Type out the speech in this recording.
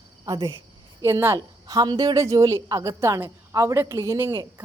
അതെ, എന്നാൽ ഹംദയുടെ ജോലി അകത്താണ്. അവിടെ ക്ലീനിങ്.